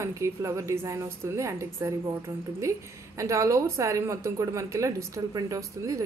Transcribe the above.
మనకి flower design వస్తుంది, antique sari border ఉంటుంది. And all over sari మొత్తం కూడా మనకి ఇలా డిజిటల్ ప్రింట్ వస్తుంది. ఇది.